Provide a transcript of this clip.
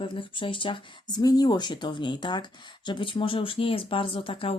Pewnych przejściach zmieniło się to w niej, tak? Że być może już nie jest bardzo taka.